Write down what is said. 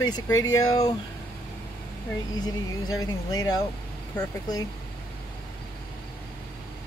Basic radio, very easy to use. Everything's laid out perfectly.